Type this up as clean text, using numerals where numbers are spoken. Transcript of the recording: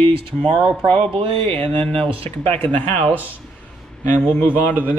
Tomorrow probably, and then we'll stick them back in the house, and we'll move on to the